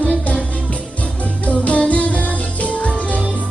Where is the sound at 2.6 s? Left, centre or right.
Left.